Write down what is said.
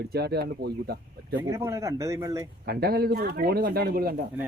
പിടിച്ചാട്ട് കണ്ട് പോയി കൂട്ടാ. ഒറ്റ എങ്ങനെ കണ്ടത്? കണ്ടാ ഇത് ഫോണ് കണ്ടാണ് ഇവിടെ കണ്ടാ.